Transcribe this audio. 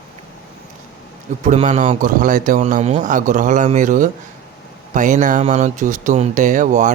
ఇప్పుడు మనం గృహలో అయితే ఉన్నాము. ఆ గృహలో మీరు పైన మనం చూస్తూ ఉంటే.